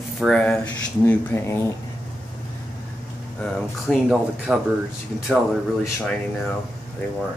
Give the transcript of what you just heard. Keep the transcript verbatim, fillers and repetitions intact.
Fresh, new paint. Um, cleaned all the cupboards. You can tell they're really shiny now. They weren't.